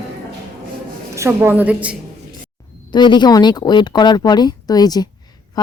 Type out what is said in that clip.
সব বন্ধ দেখছি। তো এদিকে অনেক ওয়েট করার পরে তো এই যে।